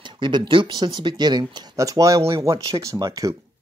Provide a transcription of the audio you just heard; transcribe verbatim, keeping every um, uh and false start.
We've been duped since the beginning. That's why I only want chicks in my coop.